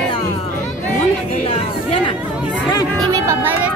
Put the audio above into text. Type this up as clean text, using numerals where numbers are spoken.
Y mi papá.